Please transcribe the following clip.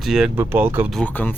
Якби палка в двох концах.